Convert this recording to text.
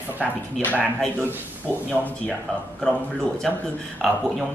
សិក្សាពីគ្នាបានហើយដូចពួកខ្ញុំជាក្រុមលក់អញ្ចឹងគឺពួកខ្ញុំ។